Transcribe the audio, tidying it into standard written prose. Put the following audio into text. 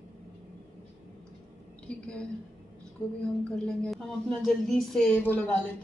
ठीक है, इसको भी हम कर लेंगे। हम अपना जल्दी से वो लगा लेते।